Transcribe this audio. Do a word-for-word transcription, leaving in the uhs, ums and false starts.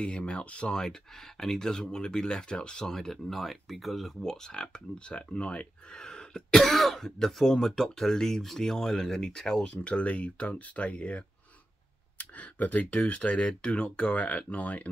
Him outside, and he doesn't want to be left outside at night because of what's happened at night. The former doctor leaves the island and he tells them to leave, don't stay here. But if they do stay there, do not go out at night.